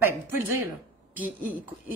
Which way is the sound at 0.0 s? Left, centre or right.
Centre.